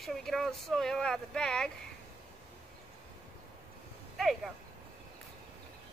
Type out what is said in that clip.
Sure we get all the soil out of the bag. There you go.